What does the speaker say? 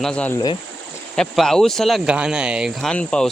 चाललोय. या पाऊस साला घाण आहे, घाण पाऊस.